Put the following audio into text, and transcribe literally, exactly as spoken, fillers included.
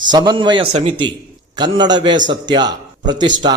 ಸಮನ್ವಯ ಸಮಿತಿ ಕನ್ನಡವೇ ಸತ್ಯ ಪ್ರತಿಷ್ಠಾನ.